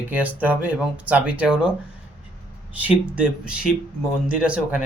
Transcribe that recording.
রেখে আসতে হবে এবং চাবিটা হলো শিব মন্দির আছে ওখানে।